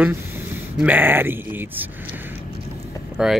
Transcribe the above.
Maddie Eats. All right.